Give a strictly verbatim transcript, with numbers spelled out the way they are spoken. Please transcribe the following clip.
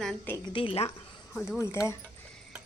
ನಾನು ತೆಗ್ದಿಲ್ಲ, ಅದು ಇದೆ.